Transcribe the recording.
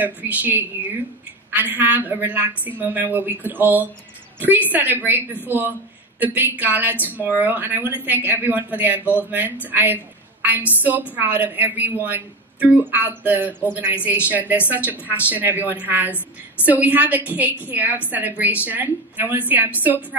Appreciate you and have a relaxing moment where we could all pre-celebrate before the big gala tomorrow. And I want to thank everyone for their involvement. I'm so proud of everyone throughout the organization. There's such a passion everyone has. So we have a cake here of celebration. I want to say I'm so proud.